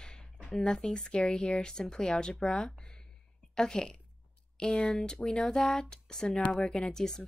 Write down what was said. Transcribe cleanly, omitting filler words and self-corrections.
Nothing scary here, simply algebra. Okay, and we know that, so now we're going to do some